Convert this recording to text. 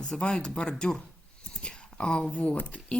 Називають бордюр. Вот. І